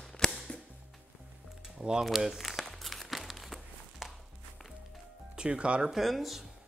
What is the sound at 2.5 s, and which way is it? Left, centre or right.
Crumpling, centre.